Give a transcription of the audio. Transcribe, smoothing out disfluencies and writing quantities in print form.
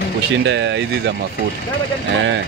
kushinda hizi za mafuta.